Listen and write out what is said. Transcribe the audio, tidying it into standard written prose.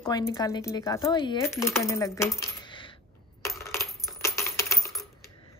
Coin निकालने के लिए कहा था और ये प्ले करने लग गई।